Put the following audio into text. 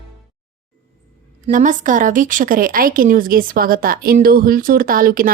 ನಮಸ್ಕಾರ ವೀಕ್ಷಕರೇ, ಆಯ್ಕೆ ನ್ಯೂಸ್ಗೆ ಸ್ವಾಗತ. ಇಂದು ಹುಲ್ಸೂರು ತಾಲೂಕಿನ.